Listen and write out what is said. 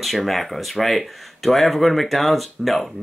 Your macros, right? Do I ever go to McDonald's? No.